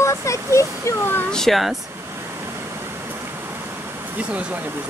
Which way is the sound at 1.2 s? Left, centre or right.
Centre.